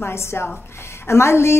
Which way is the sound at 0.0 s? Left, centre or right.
Left.